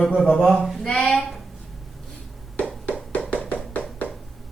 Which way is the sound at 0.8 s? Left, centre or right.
Centre.